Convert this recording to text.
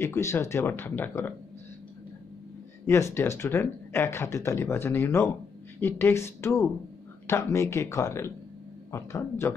একই শ্বাস দিয়ে আবার ঠান্ডা করা। Yes, dear student, এক হাতে তালি বাজানো। You know, it takes two to make a quarrel. অর্থাৎ।